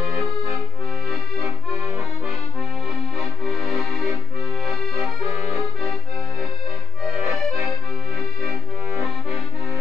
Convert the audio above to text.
(no speech)